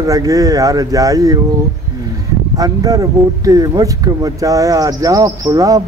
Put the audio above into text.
رگے ہر جائی ہو۔ اندر بوٹی مشک مچایا، جاں پھلاں۔